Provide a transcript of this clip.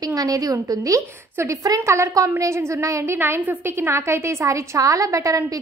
అనేది ఉంటుంది. So different colour combinations ఉన్నాయండి. 950కి నాకైతే ఈ శారీ చాలా బెటర్ అనిపించింది.